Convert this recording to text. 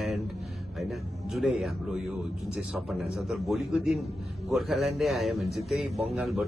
होइन, जुनै हाम्रो यो जुन चाहिँ सपना छ, तर भोलिको दिन गोर्खाल्यान्डै आयो भने चाहिँ त्यही बङ्गालबाट।